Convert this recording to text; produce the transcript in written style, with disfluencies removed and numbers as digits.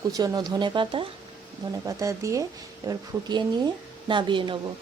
কুচনো ধনেপাতা দিয়ে এবার ফুটিয়ে নিয়ে নামিয়ে নেবো।